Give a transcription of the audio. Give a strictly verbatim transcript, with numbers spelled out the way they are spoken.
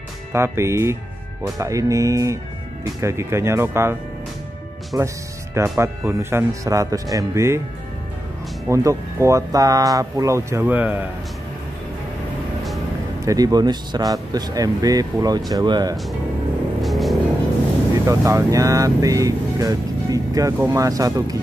Tapi kuota ini tiga giganya lokal plus dapat bonusan seratus M B untuk kuota Pulau Jawa. Jadi bonus seratus M B Pulau Jawa. Jadi totalnya tiga koma satu giga.